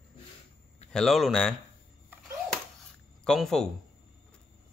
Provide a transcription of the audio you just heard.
Hello Luna. Kung Fu.